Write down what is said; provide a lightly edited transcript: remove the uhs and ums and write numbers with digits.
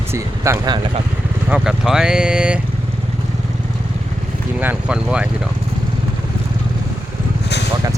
สิตั้งห้านนะครับเอากับถอย ทีมงานคอนวอยพี่น้อง ขอกัน